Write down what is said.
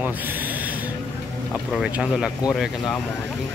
Aprovechando la correa que andábamos aquí.